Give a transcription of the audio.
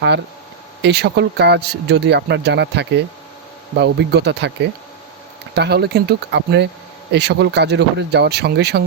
আর এই সকল কাজ যদি আপনার জানা থাকে বা অভিজ্ঞতা থাকে, তাহলে কিন্তু আপনি এই সকল কাজের উপরে যাওয়ার সঙ্গে সঙ্গে।